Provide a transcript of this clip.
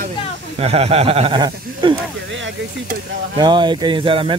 Que vea que hoy sí estoy trabajando. No, es que sinceramente.